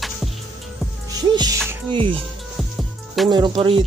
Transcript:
Sheesh. Uy. Oh, meron pa rito.